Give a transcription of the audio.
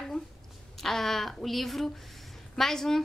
O livro, mais um.